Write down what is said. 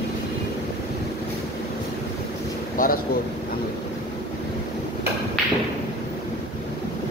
12 score.